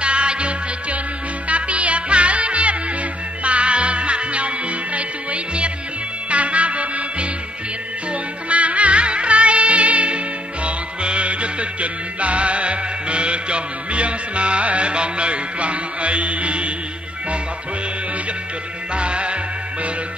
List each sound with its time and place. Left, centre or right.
0.0 s music: right
18.9 s music: right